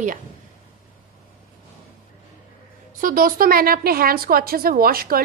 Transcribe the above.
सो दोस्तों, मैंने अपने हैंड्स को अच्छे से वॉश कर